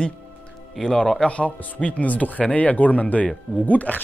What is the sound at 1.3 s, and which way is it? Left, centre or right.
Speech, left.